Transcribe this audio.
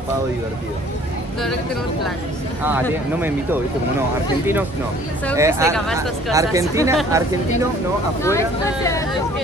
Copado, divertido. No, que tenemos planes. Ah, no me invitó, ¿viste? Como no, argentinos no. Soy muy seca para estas cosas. Argentina, argentino, no, afuera. Es que